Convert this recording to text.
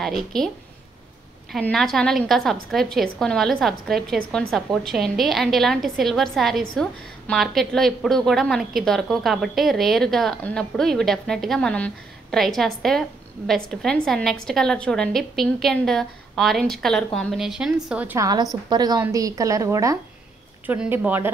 శారీకి. అండ్ నా ఛానల్ ఇంకా సబ్స్క్రైబ్ చేసుకొని వాళ్ళు సబ్స్క్రైబ్ చేసుకొని సపోర్ట్ చేయండి. అండ్ ఇలాంటి సిల్వర్ శారీస్ మార్కెట్లో ఎప్పుడూ కూడా మనకి దొరకవు కాబట్టి రేర్గా ఉన్నప్పుడు ఇవి డెఫినెట్గా మనం ట్రై చేస్తే best friends. And next colour చూడండి, pink and orange colour combination. So చాలా సూపర్గా ఉంది ఈ కలర్ కూడా. చూడండి బార్డర్.